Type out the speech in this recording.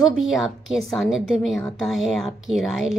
जो भी आपके सानिध्य में आता है, आपकी राय।